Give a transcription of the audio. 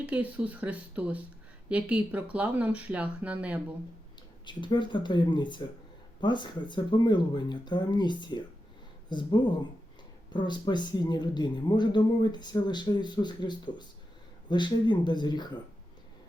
Ісус Христос, який проклав нам шлях на небо. Четверта таємниця. Пасха – це помилування та амністія. З Богом про спасіння людини може домовитися лише Ісус Христос, лише Він без гріха.